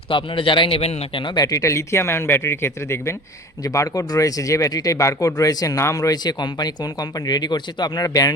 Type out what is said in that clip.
তো আপনারা যারাই নেবেন না কেন, ব্যাটারিটা লিথিয়াম আয়ন ব্যাটারির ক্ষেত্রে দেখবেন যে বারকোড রয়েছে, যে ব্যাটারিটায় বারকোড রয়েছে, নাম রয়েছে, কোম্পানি কোন কোম্পানি রেডি করছে। তো আপনারা ব্র্যান্ড।